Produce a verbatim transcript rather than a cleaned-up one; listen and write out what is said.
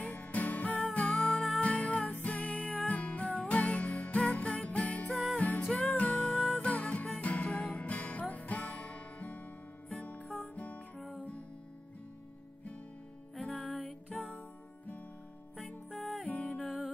Where all I was seeing the way that they painted you was in a picture of one in control. And I don't think they know.